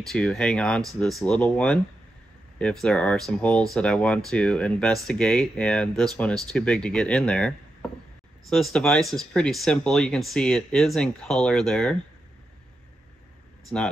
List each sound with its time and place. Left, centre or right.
0.1 s speech: centre